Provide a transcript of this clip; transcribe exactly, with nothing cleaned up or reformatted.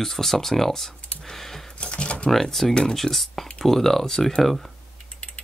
Used for something else. Right, so we're gonna just pull it out. So we have.